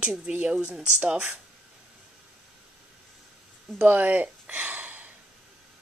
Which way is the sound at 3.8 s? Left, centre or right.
Right.